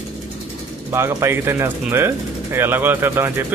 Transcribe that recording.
బాగా పైకి తన్నేస్తుంది. ఎలాగో తెద్దామని చెప్పి.